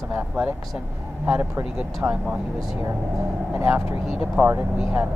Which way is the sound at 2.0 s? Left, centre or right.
Centre.